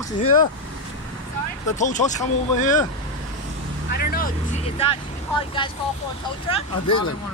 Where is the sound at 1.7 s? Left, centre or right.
Left.